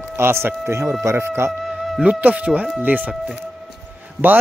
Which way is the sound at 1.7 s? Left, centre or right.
Centre.